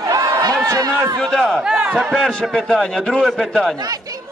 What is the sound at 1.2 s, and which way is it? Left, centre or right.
A man's voice, centre.